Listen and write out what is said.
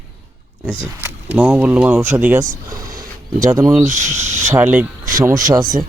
এই যে মহামূল্যবান ঔষধি গাছ, যাদের মনে শারীরিক সমস্যা আছে।